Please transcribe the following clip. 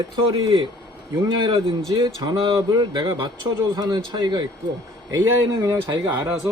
배터리 용량이라든지 전압을 내가 맞춰줘서 하는 차이가 있고, AI는 그냥 자기가 알아서.